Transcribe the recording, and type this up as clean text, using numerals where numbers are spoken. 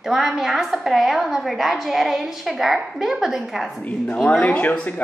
Então a ameaça para ela, na verdade, era ele chegar bêbado em casa. E não a alergia ao cigarro.